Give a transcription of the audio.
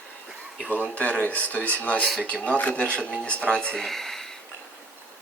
І волонтери 118-ї кімнати держадміністрації.